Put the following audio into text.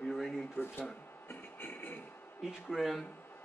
Uranium per ton. Each gram